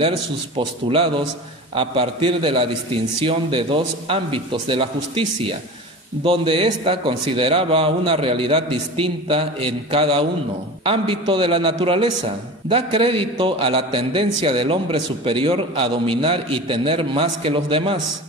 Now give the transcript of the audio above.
Sus postulados a partir de la distinción de dos ámbitos de la justicia, donde ésta consideraba una realidad distinta en cada uno. Ámbito de la naturaleza. Da crédito a la tendencia del hombre superior a dominar y tener más que los demás.